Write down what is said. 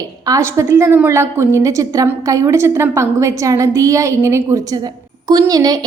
ആശുപത്രിയിൽ നിന്നുമുള്ള കുഞ്ഞിന്റെ ചിത്രം, കൈയുടെ ചിത്രം പങ്കുവച്ചാണ് ദിയ ഇങ്ങനെ കുറിച്ചത്. കുഞ്ഞിന്.